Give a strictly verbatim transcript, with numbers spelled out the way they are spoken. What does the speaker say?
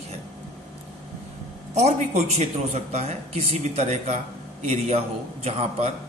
है। और भी कोई क्षेत्र हो सकता है, किसी भी तरह का एरिया हो जहां पर।